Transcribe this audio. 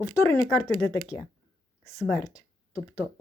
Повторення карти де таке? Смерть. Тобто.